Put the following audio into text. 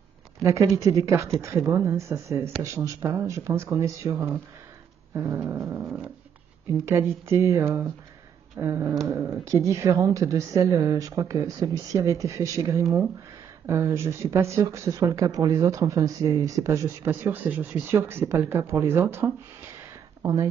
La qualité des cartes est très bonne, hein, ça change pas. Je pense qu'on est sur une qualité qui est différente de celle, je crois que celui-ci avait été fait chez Grimaud. Je suis pas sûre que ce soit le cas pour les autres. Enfin, c'est pas je suis pas sûre, c'est je suis sûre que c'est pas le cas pour les autres. On a